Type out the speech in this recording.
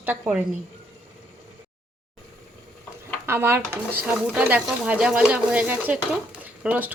করে নিই। আমার সাবুটা দেখো ভাজা ভাজা হয়ে গেছে, একটু রোস্ট।